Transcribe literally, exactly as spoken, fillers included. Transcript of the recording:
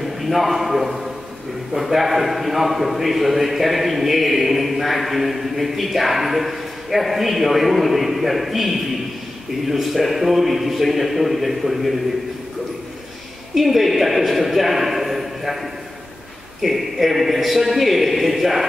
Pinocchio, vi ricordate il Pinocchio preso dai carabinieri, un'immagine indimenticabile, e Attilio è uno dei più attivi illustratori, disegnatori del Corriere dei Piccoli. Inventa questo Gian, Gian che è un bersagliere che già